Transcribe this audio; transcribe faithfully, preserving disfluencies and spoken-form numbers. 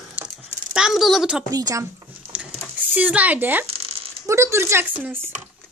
Ben bu dolabı toplayacağım. Sizler de burada duracaksınız.